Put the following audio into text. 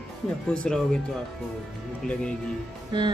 या खुश रहोगे तो आपको भूख लगेगी।